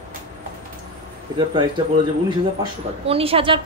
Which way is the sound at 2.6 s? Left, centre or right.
Centre.